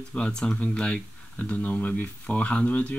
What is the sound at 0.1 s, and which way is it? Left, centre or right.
Speech, centre.